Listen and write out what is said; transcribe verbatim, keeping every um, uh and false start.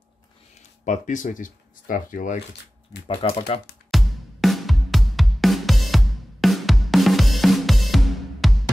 Подписывайтесь, ставьте лайки. Пока-пока.